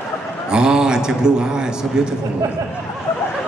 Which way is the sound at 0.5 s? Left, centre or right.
Centre.